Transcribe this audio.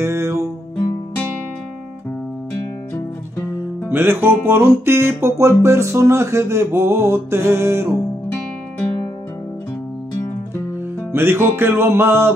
Me dejó por un tipo cual personaje de Botero. Me dijo que lo amaba.